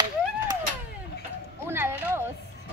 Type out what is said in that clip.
Una de dos.